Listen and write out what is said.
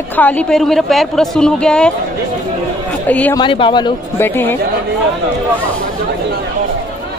खाली पैर हूँ, मेरा पैर पूरा सुन हो गया है। ये हमारे बाबा लोग बैठे हैं।